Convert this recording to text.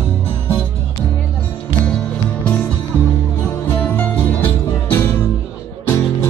(no speech)